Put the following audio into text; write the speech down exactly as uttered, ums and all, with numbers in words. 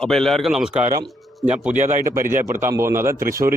അപ്പോൾ എല്ലാവർക്കും നമസ്കാരം. ഞാൻ പുതിയതായിട്ട് പരിചയപ്പെടുത്താൻ പോകുന്നത് തൃശ്ശൂർ.